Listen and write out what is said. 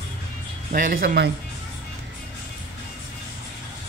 May alis ang mic.